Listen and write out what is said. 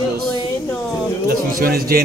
Las funciones llenas.